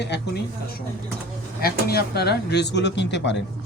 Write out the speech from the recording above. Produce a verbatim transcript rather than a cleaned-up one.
এখনই এখনই আপনারা ড্রেসগুলো কিনতে পারেন।